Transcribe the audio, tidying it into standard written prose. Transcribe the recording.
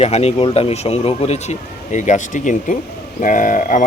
হানি gold আমি সংগ্রহ করেছি, এই গাছটি কিন্তু আমার।